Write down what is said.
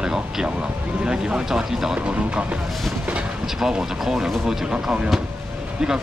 来共我叫啦，你来去讲炸鸡10个箍老工，150块了，阁好食较靠腰。你共。